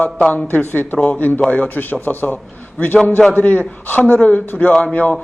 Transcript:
땅 될 수 있도록 인도하여 주시옵소서. 위정자들이 하늘을 두려워하며